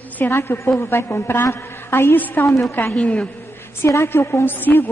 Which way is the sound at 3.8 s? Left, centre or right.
Left.